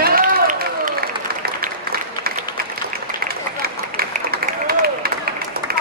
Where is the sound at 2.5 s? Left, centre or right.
Right.